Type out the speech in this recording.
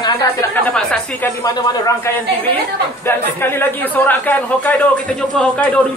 Anda tidak akan dapat saksikan di mana-mana rangkaian TV. Dan sekali lagi sorakan Hokkaido, kita jumpa Hokkaido.